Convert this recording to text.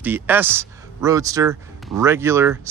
350S Roadster regular